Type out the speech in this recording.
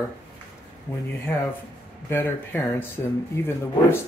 When you have better parents than even the worst.